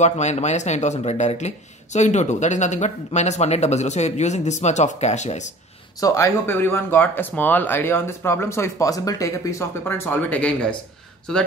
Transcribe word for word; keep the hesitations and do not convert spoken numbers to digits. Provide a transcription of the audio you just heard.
Got minus nine thousand right directly. So into two, that is nothing but minus one eight double zero. So you're using this much of cash, guys. So I hope everyone got a small idea on this problem. So if possible, take a piece of paper and solve it again, guys, so that